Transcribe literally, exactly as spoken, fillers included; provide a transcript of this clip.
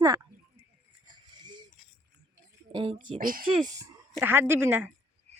না। এই যে দেখছিস, হাত দিবি না।